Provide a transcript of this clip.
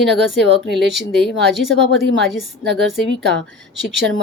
नगरसेवक निलेश शिंदे, माजी सभापती, माजी नगरसेविका, शिक्षण.